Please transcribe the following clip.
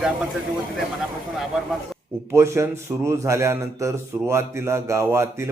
ग्रामपंचायतीच्या वतीने मनापासून आभार मानतो. उपोषण सुरू झाल्यानंतर सुरुवातीला गावातील.